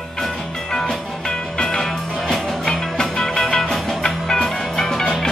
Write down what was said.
(no speech)